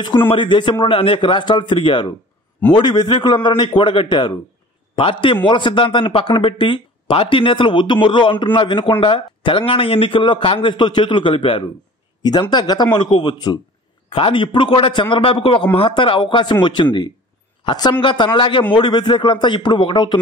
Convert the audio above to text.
చేసుకుని మరీ దేశంలోని అనేక రాష్ట్రాలు తిరిగారు. మోడీ వ్యతిరేకులందరినీ కూడగట్టారు. పార్టీ మూల సిద్ధాంతాన్ని పక్కన పెట్టి పార్టీ నేతలు వద్దు మొర్రో అంటున్నా వినకుండా తెలంగాణ ఎన్నికల్లో కాంగ్రెస్తో చేతులు కలిపారు. ఇదంతా గతం అనుకోవచ్చు. కానీ ఇప్పుడు కూడా చంద్రబాబుకు ఒక మహత్తర అవకాశం వచ్చింది. అచ్చంగా తనలాగే మోడీ వ్యతిరేకులంతా ఇప్పుడు ఒకటవుతున్నారు.